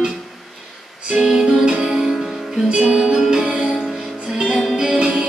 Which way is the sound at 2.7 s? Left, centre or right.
Centre.